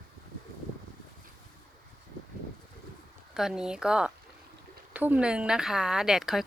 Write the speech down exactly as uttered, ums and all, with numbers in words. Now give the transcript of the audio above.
ตอนนี้ก็ ทุ่มหนึ่งนะคะ แดดค่